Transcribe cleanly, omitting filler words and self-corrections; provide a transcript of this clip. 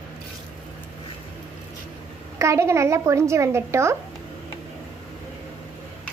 கடுகு நல்லா பொரிஞ்சு வந்துட்டோம்.